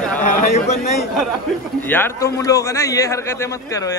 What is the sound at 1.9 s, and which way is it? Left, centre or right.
A man's voice, centre.